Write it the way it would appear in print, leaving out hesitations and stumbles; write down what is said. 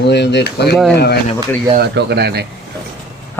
હું એમ કે પકડી જવા, પકડી જવા છોકરાને.